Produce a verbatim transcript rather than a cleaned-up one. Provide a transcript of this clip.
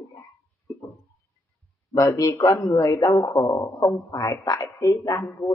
Bởi vì con người đau khổ không phải tại thế gian vô.